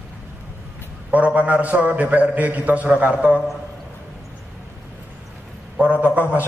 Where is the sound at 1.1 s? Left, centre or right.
Right.